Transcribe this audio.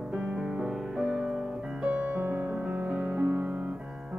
(no speech)